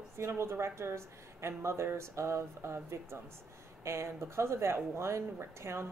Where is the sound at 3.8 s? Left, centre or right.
Right.